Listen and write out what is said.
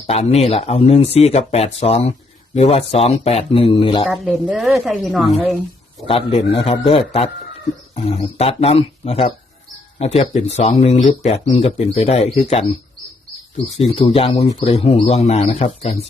ตามนี่แหละเอา14กับ82หรือว่า281นี่แหละ ตัดเลนเด้อไทยพี่น้องเลย ตัดเด่นนะครับเด้อตัดน้ำนะครับ ถ้าเทียบเป็น21หรือ81ก็เป็นไปได้คือกัน ทุกสิ่งทุกอย่างบ่มีผู้ใดฮู้ล่วงหน้านะครับ การ